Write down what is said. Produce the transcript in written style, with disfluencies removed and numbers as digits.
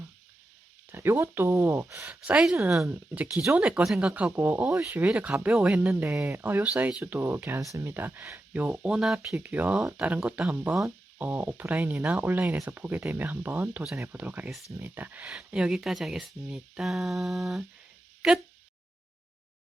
자, 요것도 사이즈는 이제 기존의 거 생각하고 어씨 왜 이래 가벼워 했는데 요 사이즈도 괜찮습니다. 요 오나 피규어 다른 것도 한번 오프라인이나 온라인에서 보게 되면 한번 도전해 보도록 하겠습니다. 여기까지 하겠습니다. 끝!